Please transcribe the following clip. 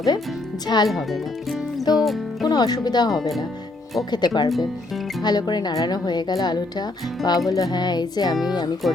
ঝাল হবে না, তো কোনো অসুবিধা হবে না, ও খেতে পারবে। ভালো করে নাড়ানো হয়ে গেল আলুটা। বাবা বললো হ্যাঁ এই যে আমি।